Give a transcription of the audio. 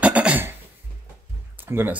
I'm going to